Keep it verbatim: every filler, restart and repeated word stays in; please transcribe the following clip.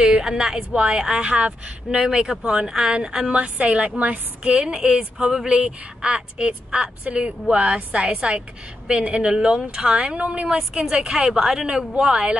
And that is why I have no makeup on. And I must say, like, my skin is probably at its absolute worst that it's like been in a long time. Normally my skin's okay, but I don't know why.